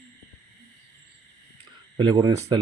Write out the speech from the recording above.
വില കുറഞ്ഞ സ്ഥലം.